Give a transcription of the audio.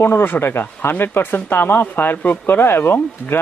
1500 টাকা। 100% তামা, fire proof করা এবং।